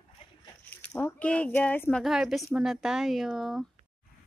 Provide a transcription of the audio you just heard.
Okay guys, mag-harvest muna tayo.